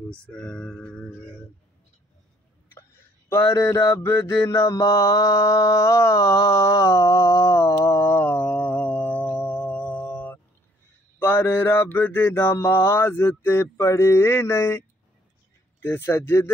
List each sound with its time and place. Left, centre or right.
0.2 s music: centre
3.3 s mantra: left